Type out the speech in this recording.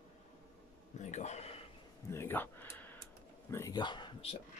There you go. There you go. There you go. That's it.